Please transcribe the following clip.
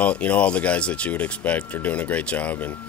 You know, all the guys that you would expect are doing a great job, and